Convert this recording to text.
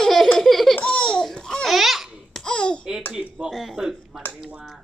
เอ๊ะ เอผิดบอกตึกมันไม่ว่าง